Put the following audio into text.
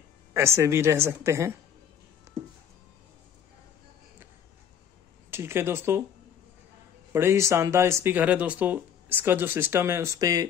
ऐसे भी रह सकते हैं। ठीक है दोस्तों, बड़े ही शानदार स्पीकर है दोस्तों। इसका जो सिस्टम है उस पर।